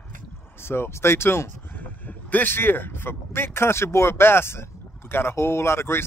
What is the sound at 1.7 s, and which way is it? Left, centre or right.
Speech, left.